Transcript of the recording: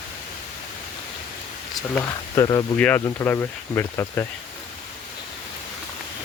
चला तर बघूया अजून थोडा वेळ भेटतात काय.